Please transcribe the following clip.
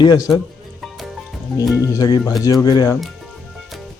असत आणि ही सगळी भाजी वगैरे हा.